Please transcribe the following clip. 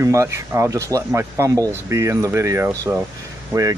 Much. I'll just let my fumbles be in the video so we